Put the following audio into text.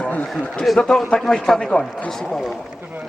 No to w takim razie czarny koń.